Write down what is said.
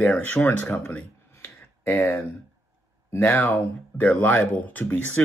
Their insurance company. And now they're liable to be sued.